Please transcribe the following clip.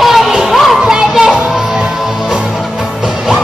Baby.